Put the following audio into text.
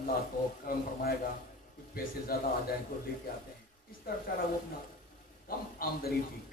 अल्लाह तो करम फरमाएगा, कुछ पैसे ज़्यादा आ जाएं तो लेके आते हैं। इस तरह बेचारा वो अपना कम आमदनी थी।